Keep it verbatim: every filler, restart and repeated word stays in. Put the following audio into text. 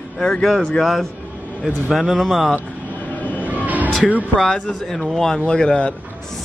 There it goes, guys. It's vending them out. Two prizes in one. Look at that.